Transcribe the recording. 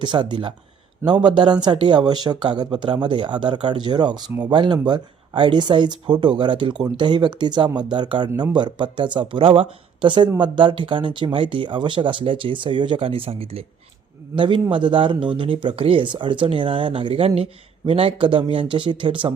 प्रतिसाद दिला. नवमतदारांसाठी आवश्यक कागदपत्रामध्ये आधार card xerox, mobile number, ID size photo, घरातील कोणत्याही व्यक्तीचा मतदार कार्ड नंबर, पत्त्याचा पुरावा तसेच मतदार ठिकाणाची माहिती आवश्यक असल्याचे संयोजकांनी सांगितले. नवीन मतदार नोंदणी प्रक्रियेस अडचण येणाऱ्या नागरिकांनी विनायक कदम यांच्याशी थेट.